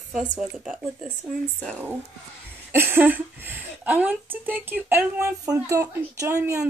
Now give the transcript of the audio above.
Fuss was about with this one, so I want to thank you everyone for going join me on.